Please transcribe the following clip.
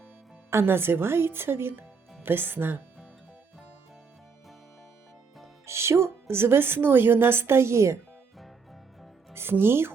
А називається він "Весна". Що з весною настає? Сніг.